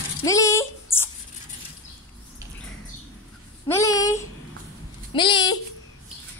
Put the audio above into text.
Millie! Millie! Millie!